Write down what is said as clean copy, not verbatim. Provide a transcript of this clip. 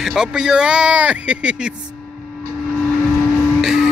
Open your eyes!